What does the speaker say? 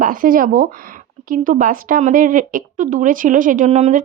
বাসে যাব, কিন্তু বাসটা আমাদের একটু দূরে ছিল, সেজন্য আমাদের।